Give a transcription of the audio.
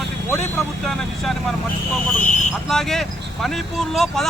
మోడీ ప్రభుత్వం అనే విషయాన్ని మనం మర్చిపోకూడదు. అట్లాగే మణిపూర్లో